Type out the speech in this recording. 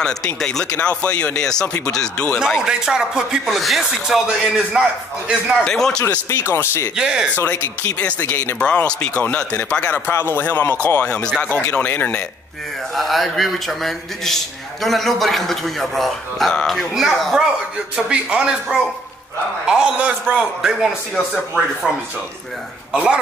Of think they looking out for you, and then some people just do it. like No, they try to put people against each other, and it's not. They want you to speak on shit. Yeah. So they can keep instigating it, bro. I don't speak on nothing. If I got a problem with him, I'm gonna call him. It's not gonna get on the internet. Yeah, I agree with you, man. Just don't let nobody come between you, bro. I don't care who Nah, bro. To be honest, bro, all us, bro, they want to see us separated from each other. Yeah. A lot